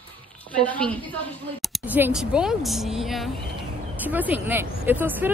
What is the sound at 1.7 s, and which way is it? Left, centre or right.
Speech, centre.